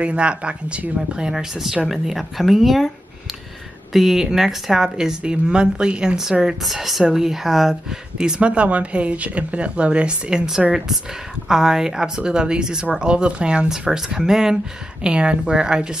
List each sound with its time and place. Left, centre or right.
0.0 s speech: right
1.3 s speech: centre
3.9 s speech: centre
8.2 s speech: centre